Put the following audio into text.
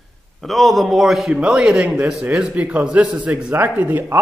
And all the more humiliating this is because this is exactly the